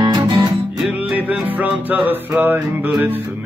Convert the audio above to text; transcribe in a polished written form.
You'd leap in front of a flying bullet for me.